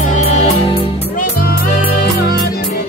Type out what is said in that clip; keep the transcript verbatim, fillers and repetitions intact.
Rodar y